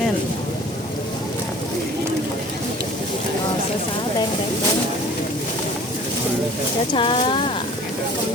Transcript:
น ช้าๆแบงแบงแบง ช้าๆ